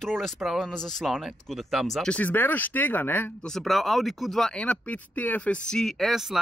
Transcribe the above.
Kontrole spravlja na zaslone, tako da tam za. Če si izbereš tega, ne, to se pravi Audi Q2 1.5 TFSI S.